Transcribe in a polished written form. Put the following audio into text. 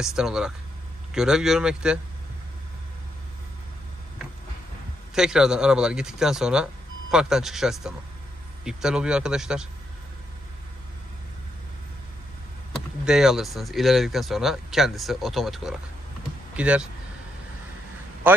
Asistan olarak görev görmekte. Tekrardan arabalar gittikten sonra parktan çıkış asistanı iptal oluyor arkadaşlar. D'ye alırsınız. İlerledikten sonra kendisi otomatik olarak gider.